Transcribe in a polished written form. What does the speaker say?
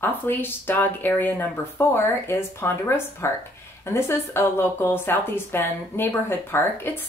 Off-leash dog area number 4 is Ponderosa Park. And this is a local Southeast Bend neighborhood park. It's